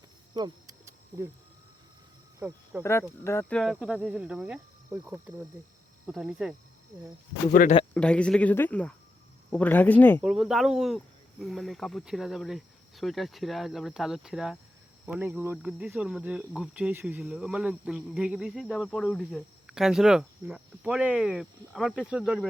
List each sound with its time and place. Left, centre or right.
0.3 s a sound: centre
2.4 s speech: centre
2.8 s speech: centre
7.5 s speech: left
7.9 s speech: centre